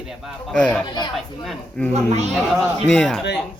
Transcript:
แบบว่า บ่ไปถึงนั่น เนี่ย เจ้าของ